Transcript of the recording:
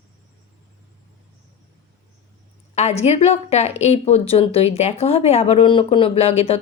আজকের ব্লগটা এই পর্যন্তই। দেখা হবে আবার অন্য কোনো ব্লগে।